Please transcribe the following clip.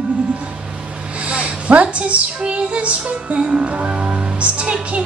What is real is within, is taking.